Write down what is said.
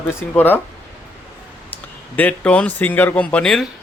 Basin করা 1.5 ton singer কোম্পানির।